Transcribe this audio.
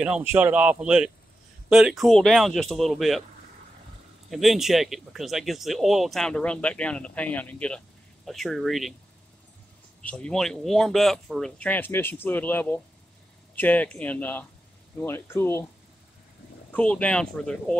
Get home, shut it off, and let it cool down just a little bit, and then check it, because that gives the oil time to run back down in the pan and get a true reading. So you want it warmed up for the transmission fluid level check, and you want it cooled down for the oil.